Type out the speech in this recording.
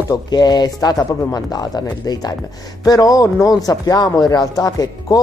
Che è stata proprio mandata nel daytime, però non sappiamo in realtà che